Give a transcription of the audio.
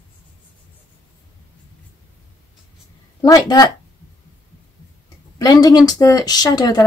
Like that, blending into the shadow that